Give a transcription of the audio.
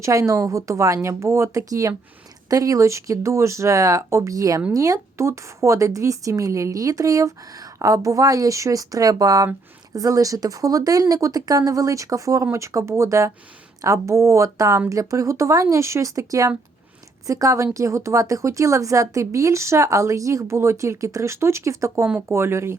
Чайного готування, бо такі тарілочки дуже об'ємні. Тут входить 200 мл. Буває, щось треба залишити в холодильнику, така невеличка формочка буде, або там для приготування щось таке цікавеньке готувати. Хотіла взяти більше, але їх було тільки три штучки в такому кольорі.